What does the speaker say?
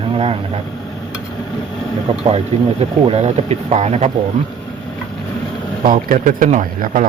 ข้างล่างนะครับ แล้วก็ปล่อยทิ้งไว้สักครู่แล้วเราจะปิดฝานะครับผม เบาแก๊สไว้สักหน่อยแล้วก็เรา